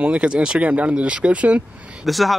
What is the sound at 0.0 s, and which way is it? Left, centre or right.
Speech, right.